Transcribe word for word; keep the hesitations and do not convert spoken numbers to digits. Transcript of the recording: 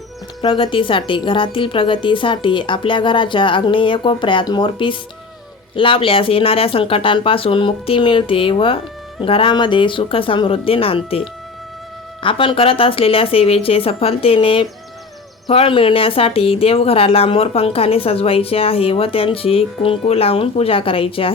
प्रगतीसाठी, घरातील प्रगतीसाठी आपल्या घराच्या आग्नेय कोपऱ्यात मोरपीस लावल्यास येणाऱ्या संकटांपासून मुक्ती मिळते व घरामध्ये सुख समृद्धी नांदते. आपण करत असलेल्या सेवेचे सफलतेने फळ मिळण्यासाठी देवघराला मोरपंखाने सजवायचे आहे व त्यांची कुंकू लावून पूजा करायची आहे.